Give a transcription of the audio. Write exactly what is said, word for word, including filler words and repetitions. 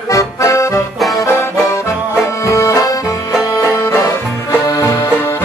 (no speech)